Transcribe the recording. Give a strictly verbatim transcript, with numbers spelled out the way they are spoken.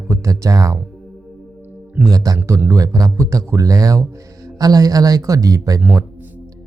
พุทธเจ้า เมื่อตั้งตนด้วยพระพุทธคุณแล้ว อะไรอะไรก็ดีไปหมด